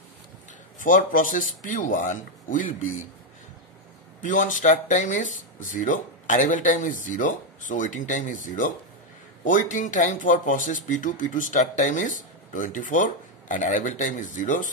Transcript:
For process P1 will be P1 start time is 0, arrival time is 0, so waiting time is 0. Waiting time for process P2, P2 start time is 24 and arrival time is 0.